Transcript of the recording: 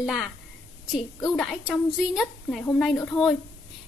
Là chỉ ưu đãi trong duy nhất ngày hôm nay nữa thôi.